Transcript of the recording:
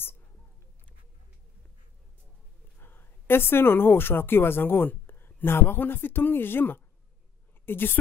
Ese noneho ushobora kwibaza ngo nabaho ntafite umwijima?